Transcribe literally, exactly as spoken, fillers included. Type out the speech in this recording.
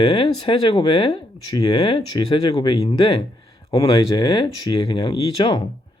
세제곱에 G에 G 세제곱에 이인데 어머나, 이제 G에 그냥 이죠.